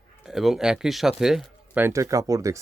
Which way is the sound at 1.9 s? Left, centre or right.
Right.